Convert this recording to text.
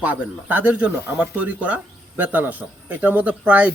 পাবেন না, তাদের জন্য আমার তৈরি করা ব্যথানাশক। এটার মধ্যে প্রায়